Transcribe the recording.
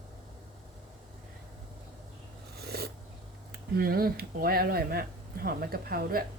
โอ้ยอร่อยมาก หอมใบกะเพราด้วย